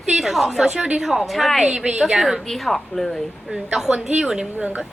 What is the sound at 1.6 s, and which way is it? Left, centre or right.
Speech, centre.